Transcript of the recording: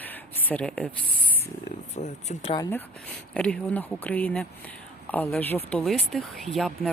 в центральних регіонах України. Але жовтолистих я б не